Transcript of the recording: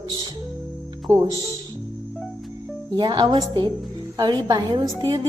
कोश. या अवस्थेत अळी बाहेरून स्थिर.